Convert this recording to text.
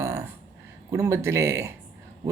குடும்பத்திலே.